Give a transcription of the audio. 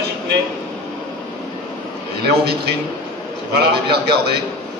Gitney. Il est en vitrine, si vous avez bien regardé.